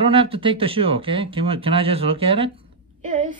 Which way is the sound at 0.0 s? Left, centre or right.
Centre.